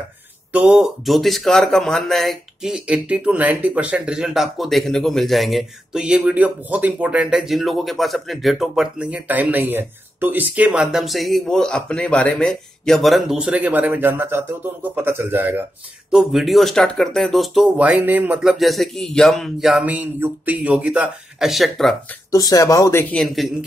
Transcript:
तो ज्योतिषकार का मानना है कि 80 to 90% result आपको देखने को मिल जाएंगे। तो ये वीडियो बहुत इंपॉर्टेंट है जिन लोगों के पास अपनी date of birth नहीं है, टाइम नहीं है, तो इसके माध्यम से ही वो अपने बारे में या वरन दूसरे के बारे में जानना चाहते हो तो उनको पता चल जाएगा। तो वीडियो स्टार्ट करते हैं दोस्तों। वाई नेम मतलब जैसे कि यम, यामीन, युक्ति, योगिता एटसेट्रा। तो स्वभाव देखिए इनके।